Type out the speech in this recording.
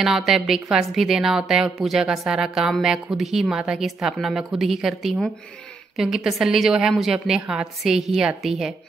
देना होता है, ब्रेकफास्ट भी देना होता है और पूजा का सारा काम मैं खुद ही, माता की स्थापना मैं खुद ही करती हूँ, क्योंकि तसल्ली जो है मुझे अपने हाथ से ही आती है।